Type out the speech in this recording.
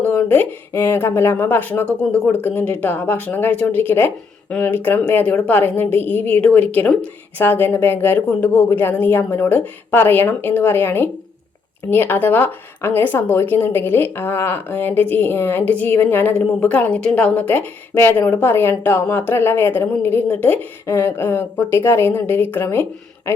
പോകുന്നതുകൊണ്ട് കമലാമ്മ ഭക്ഷണമൊക്കെ കൊണ്ട് കൊടുക്കുന്നുണ്ട് കേട്ടോ. ആ ഭക്ഷണം കഴിച്ചുകൊണ്ടിരിക്കലേ വിക്രം വേദയോട് പറയുന്നുണ്ട്, ഈ വീട് ഒരിക്കലും സഹകരണ ബാങ്കുകാർ കൊണ്ടുപോകില്ല എന്ന് നീ അമ്മനോട് പറയണം എന്ന് പറയുകയാണെ. ഇനി അഥവാ അങ്ങനെ സംഭവിക്കുന്നുണ്ടെങ്കിൽ എന്റെ ജീവൻ ഞാൻ അതിനു മുമ്പ് കളഞ്ഞിട്ടുണ്ടാവും എന്നൊക്കെ വേദനോട് പറയാൻ കേട്ടോ. മാത്രമല്ല വേദന മുന്നിലിരുന്നിട്ട് പൊട്ടിക്കരയുന്നുണ്ട് വിക്രമേ.